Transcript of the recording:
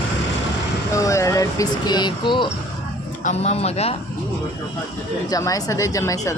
ಎರಡೆರಡು piece cake. ಅಮ್ಮ ಮಗ ಜಮಾಯಿಸೋದೇ ಜಮಾಯಿಸೋದು.